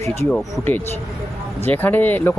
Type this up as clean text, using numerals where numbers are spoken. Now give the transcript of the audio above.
Video footage, যেখানে লক্ষ্য।